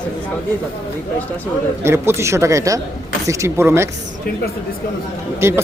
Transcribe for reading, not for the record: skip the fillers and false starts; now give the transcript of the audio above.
Discount দিয়ে যে প্রাইসটা আসে ওটা। এটা 2500 টাকা, এটা 16 pro max. 10% discount. 10।